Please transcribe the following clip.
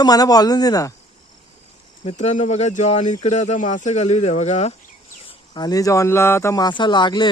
मला बोलून दे ना. मित्रांनो बघा, जॉन इकडे आता मासे घालू द्या बघा. आणि जॉनला आता मासा लागले.